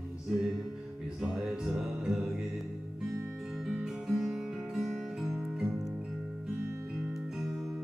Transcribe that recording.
Sehen, wie's weitergeht.